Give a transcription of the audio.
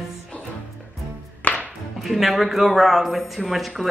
You can never go wrong with too much glue.